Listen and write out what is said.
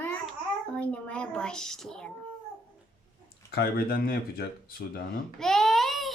Oynamaya başlayalım. Kaybeden ne yapacak Sude Hanım? Ve